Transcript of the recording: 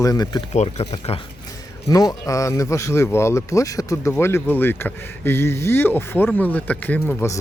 Не підпорка така. Ну, неважливо, але площа тут доволі велика. І її оформили такими вазонами.